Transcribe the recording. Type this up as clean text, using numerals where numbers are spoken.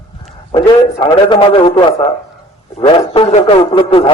म्हणजे सांगण्याचा माझा हेतू असा, व्यासपीठ जर का उपलब्ध झालं.